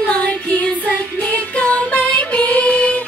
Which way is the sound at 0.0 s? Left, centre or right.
Centre.